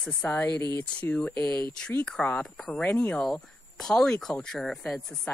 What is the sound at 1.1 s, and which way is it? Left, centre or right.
Speech, centre.